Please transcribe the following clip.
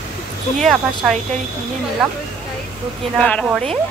গিয়ে আবার শাড়ি টাড়ি কিনে নিলাম। তো কেনার পরে।